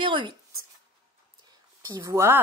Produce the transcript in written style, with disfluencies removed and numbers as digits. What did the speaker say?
Numéro 8. Pivoine.